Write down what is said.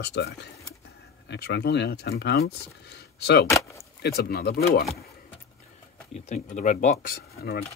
Stack. Xrental, yeah, £10. So, it's another blue one. You'd think with a red box and a red